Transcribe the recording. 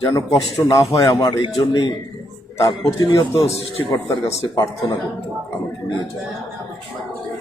যেন কষ্ট না হয় আমার, এই জন্যেই তার প্রতিনিয়ত সৃষ্টিকর্তার কাছে প্রার্থনা করত আমাকে নিয়ে যাওয়া।